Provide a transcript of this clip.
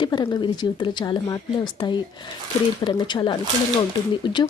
వృత్తిపరంగా వీరి జీవితంలో చాలా మార్పులే వస్తాయి. కెరీర్ పరంగా చాలా అనుకూలంగా ఉంటుంది. ఉద్యోగ